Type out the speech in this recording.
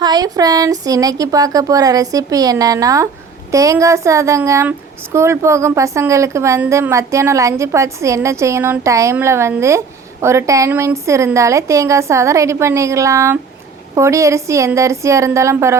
Hi friends, இன்றைக்கி பார்க்க போகிற ரெசிபி என்னென்னா தேங்காய் சாதங்க. ஸ்கூல் போகும் பசங்களுக்கு வந்து மத்தியானம் லஞ்சு பாக்ஸ் என்ன செய்யணும்னு டைமில் வந்து ஒரு 10 மினிட்ஸ் இருந்தாலே தேங்காய் சாதம் ரெடி பண்ணிக்கலாம். பொடி அரிசி எந்த அரிசியாக இருந்தாலும் பரவாயில்ல.